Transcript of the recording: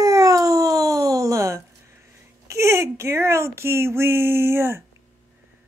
Girl. Good girl, Kiwi.